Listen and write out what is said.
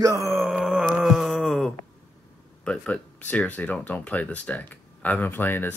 Yo! But seriously, don't play this deck. I've been playing this.